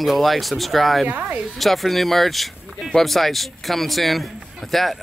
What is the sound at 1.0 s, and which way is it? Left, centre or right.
Speech, right.